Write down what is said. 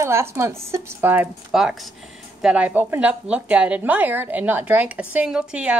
Last month's SipsBy box that I've opened up, looked at, admired, and not drank a single tea